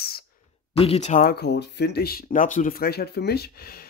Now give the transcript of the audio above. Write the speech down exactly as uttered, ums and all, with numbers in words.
Digitalcode. Finde ich eine absolute Frechheit für mich.